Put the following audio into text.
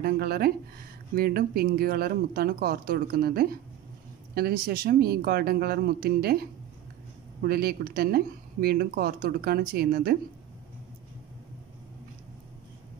Colour വീണ്ടും pink colour മുത്താണ് കോർത്ത് കൊടുക്കുന്നത്. അതിനുശേഷം ഈ ഗോൾഡൻ കളർ മുത്തിന്റെ ഉള്ളിലേക്കൂടി തന്നെ വീണ്ടും കോർത്ത് കൊടുക്കുകയാണ് ചെയ്യുന്നത്.